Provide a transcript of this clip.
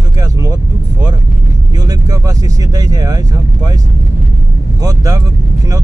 Joguei as motos tudo fora. E eu lembro que eu abastecia 10 reais, rapaz. Rodava final.